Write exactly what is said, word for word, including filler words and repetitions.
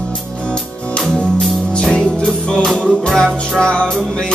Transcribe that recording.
Take the photograph, try to make.